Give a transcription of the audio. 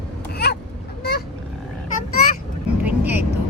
20 ಆಯಿತು.